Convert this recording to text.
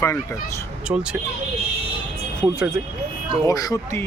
Final touch চলছে ফুল ফেজে। বসতি।